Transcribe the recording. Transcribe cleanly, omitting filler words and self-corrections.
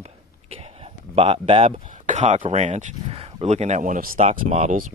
Babcock Ranch. We're looking at one of Stock's models.